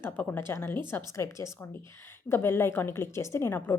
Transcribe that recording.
తప్పకుండా ఛానల్ని సబ్స్క్రైబ్ చేసుకోండి. ఇంకా బెల్ ఐకాన్ని క్లిక్ చేస్తే నేను అప్లోడ్